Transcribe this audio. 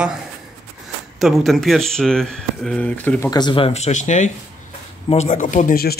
To był ten pierwszy, który pokazywałem wcześniej. Można go podnieść jeszcze.